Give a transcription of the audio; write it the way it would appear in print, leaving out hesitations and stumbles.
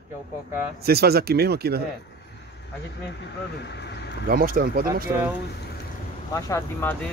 Que é o cocá. Vocês fazem aqui mesmo, aqui, né? É. A gente mesmo que produz. Vai mostrando, pode ir mostrando. Aqui é os machado de madeira.